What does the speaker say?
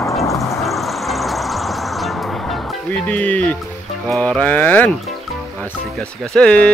Widih, keren. Asik, asik, asik.